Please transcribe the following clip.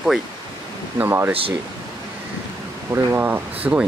ぽいのもあるし、これはすごい。